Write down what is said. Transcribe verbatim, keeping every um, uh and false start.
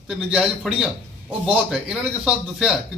تے ناجائز پھڑیاں، اوہ بہت ہے۔ ایہناں نے جس طرح دسیا کہ۔